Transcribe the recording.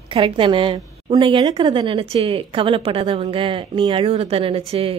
Correct தானே? உன்னை இழக்கிறத நினைச்சு கவலைப்படாதவங்க நீ அழுவுறத நினைச்சு.